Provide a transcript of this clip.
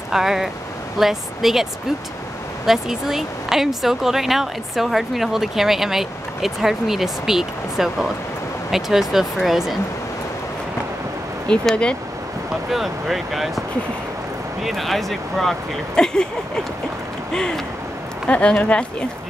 Are less, they get spooked less easily. I am so cold right now. It's so hard for me to hold the camera and it's hard for me to speak. It's so cold. My toes feel frozen. You feel good? I'm feeling great, guys. Me and Isaac Brock here. Uh-oh, I'm going to pass you.